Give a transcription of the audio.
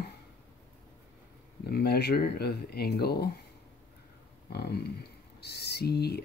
The measure of angle CFQ.